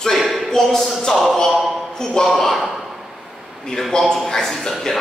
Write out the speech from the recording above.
所以光是照光曝光完，你的光阻还是一整片。